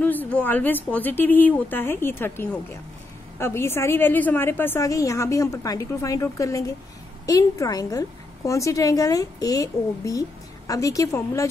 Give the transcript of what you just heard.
वो always positive ही होता है, ये 13 हो गया। अब ये सारी वैल्यूज हमारे पास आ गई, यहाँ भी हम perpendicular find out कर लेंगे। इन ट्राइंगल, कौन सी ट्राइंगल है, AOB। अब देखिए फॉर्मूला।